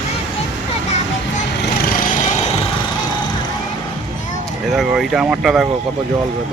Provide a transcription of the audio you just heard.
এই দেখো, এইটা আমারটা দেখো কত জল।